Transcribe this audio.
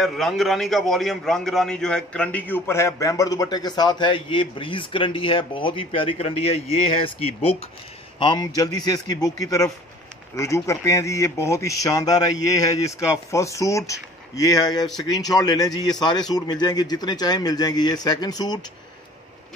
रंग रानी का वॉल्यूम, रंग रानी जो है करंडी के ऊपर है, बैम्बर दुपट्टे के साथ है। ये ब्रीज करंडी है, बहुत ही प्यारी करंडी है। ये है इसकी बुक, हम जल्दी से इसकी बुक की तरफ रुजू करते हैं जी। ये बहुत ही शानदार है। ये है जी इसका फर्स्ट सूट, ये है, स्क्रीनशॉट ले लें जी, ये सारे सूट मिल जाएंगे, जितने चाहे मिल जाएंगे। ये सेकंड सूट,